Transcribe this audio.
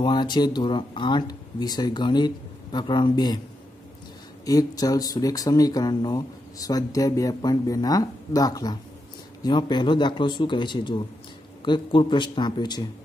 જોવાના છે ધોરણ 8, વિષય ગણિત, પ્રકરણ 2, એક ચલ સુરેખ સમીકરણનો સ્વાધ્યાય 2.2ના દાખલા. જેમાં પહેલો દાખલો શું કહે છે? જો કે કુલ પ્રશ્ન આપ્યો છે.